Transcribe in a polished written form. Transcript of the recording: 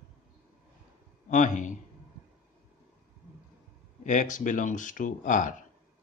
અહીં x belongs to R.